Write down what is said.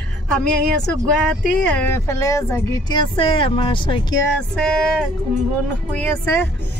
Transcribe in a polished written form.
আমি আহি আছোঁ গুৱাহাটী আৰু এফালে জাগৃতি আছে, আমাৰ শইকীয়া আছে, গুণগুণ শুই আছে।